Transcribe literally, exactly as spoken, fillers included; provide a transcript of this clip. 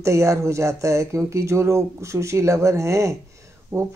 तैयार हो जाता है, क्योंकि जो लोग सुशी लवर हैं वो।